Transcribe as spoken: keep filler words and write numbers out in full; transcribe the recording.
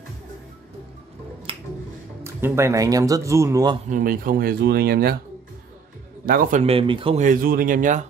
Những tay này anh em rất run đúng không? Nhưng mình không hề run anh em nhé. Đã có phần mềm mình không hề run anh em nhé.